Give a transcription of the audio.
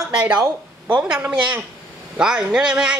Đầy đủ 450 ngàn. Rồi nếu em hai.